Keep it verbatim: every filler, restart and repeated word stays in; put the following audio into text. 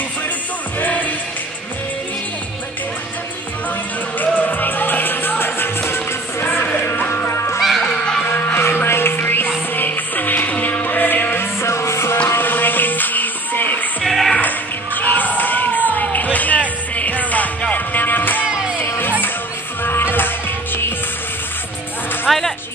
Like three six, now I'm feeling so fly, like a G six, like a G six, like a G six. Now I'm feeling so fly, like a G six. All right, look.